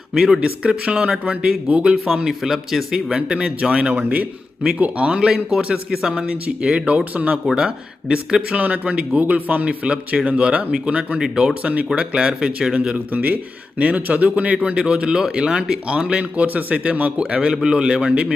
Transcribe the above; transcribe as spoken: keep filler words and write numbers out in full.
మీరు డిస్క్రిప్షన్లో ఉన్నటువంటి గూగుల్ ఫామ్ని ఫిలప్ చేసి వెంటనే జాయిన్ అవ్వండి. మీకు ఆన్లైన్ కోర్సెస్కి సంబంధించి ఏ డౌట్స్ ఉన్నా కూడా డిస్క్రిప్షన్లో ఉన్నటువంటి గూగుల్ ఫామ్ని ఫిలప్ చేయడం ద్వారా మీకున్నటువంటి డౌట్స్ అన్నీ కూడా క్లారిఫై చేయడం జరుగుతుంది. నేను చదువుకునేటువంటి రోజుల్లో ఇలాంటి ఆన్లైన్ కోర్సెస్ అయితే మాకు అవైలబుల్లో లేవండి.